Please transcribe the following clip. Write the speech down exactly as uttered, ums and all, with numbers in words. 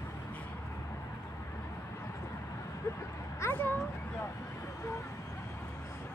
आ जाओ।